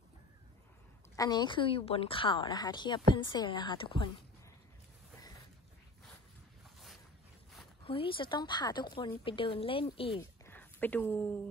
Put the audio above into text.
อันนี้คืออยู่บนเขานะคะ ที่อเพนเซลนะคะทุกคน เฮ้ย จะต้องพาทุกคนไปเดินเล่นอีก ไปดู